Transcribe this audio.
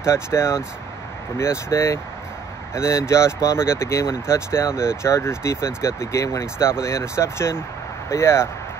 Touchdowns from yesterday. And then Josh Palmer got the game-winning touchdown. The Chargers defense got the game-winning stop with the interception. But yeah.